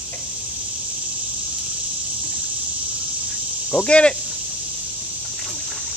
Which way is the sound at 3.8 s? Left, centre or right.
Left.